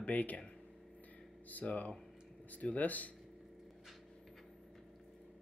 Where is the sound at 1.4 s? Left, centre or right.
Left.